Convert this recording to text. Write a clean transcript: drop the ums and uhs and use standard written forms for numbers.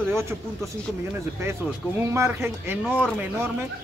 De 8.5 millones de pesos, con un margen enorme, enorme.